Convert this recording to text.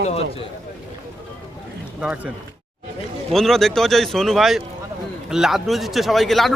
দাঁড়াচ্ছেন। বন্ধুরা দেখতে পাচ্ছ এই সোনু ভাই লাড্ডু দিচ্ছে সবাইকে। লাড্ডু।